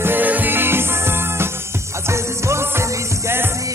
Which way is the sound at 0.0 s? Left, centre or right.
Right.